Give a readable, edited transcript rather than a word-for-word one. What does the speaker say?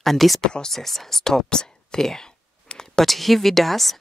And this process stops there. But if he does,